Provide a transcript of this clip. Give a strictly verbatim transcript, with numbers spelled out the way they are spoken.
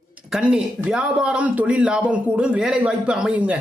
கன்னி, வியாபாரம் தொழில் லாபம் கூடும், வேலை வாய்ப்பு அமையுங்க.